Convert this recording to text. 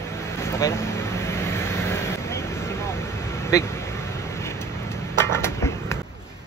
Okay na. Big.